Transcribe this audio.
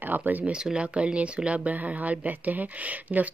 आपस में सुलह कर लें, सुलह बहरहाल बेहतर है। नफ्स।